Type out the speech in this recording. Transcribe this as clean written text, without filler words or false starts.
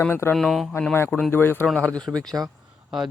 मित्रांनो, आणि माझ्याकडून दिवाळी सर्वांना हार्दिक शुभेच्छा.